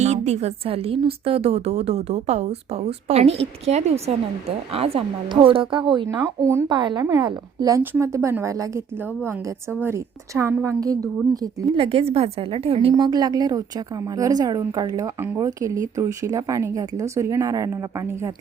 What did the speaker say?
3 दिवस झाली नुसतं धो धो धो धो पाऊस पाऊस पाऊस. आणि इतक्या दिवसानंतर आज आम्हाला थोडं का होईना ऊन पाहायला मिळालं. लंचमध्ये बनवायला घेतलं वांग्याचं भरीत. छान वांगी धुवून घेतली, लगेच भाजायला ठेवली आणि मग लागले रोजच्या कामाला. घर झाडून काढलं, आंघोळ केली, तुळशीला पाणी घातलं, सूर्यनारायणाला पाणी घातलं.